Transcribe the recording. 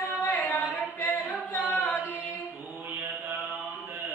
அருட்பெரும் ஜோதி. தூய தலாந்த.